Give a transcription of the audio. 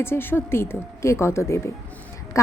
সত্যিই তো, কে কত দেবে।